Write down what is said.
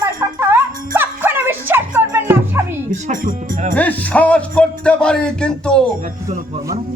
আমার কথা কখনো বিশ্বাস করবেন না স্বামী। বিশ্বাস করতে পারি। বিশ্বাস করতে পারি, কিন্তু কি কোনো প্রমাণ?